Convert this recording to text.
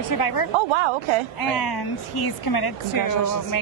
Survivor. Oh, wow, okay. And he's committed to